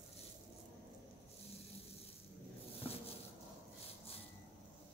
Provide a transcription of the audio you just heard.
(no speech)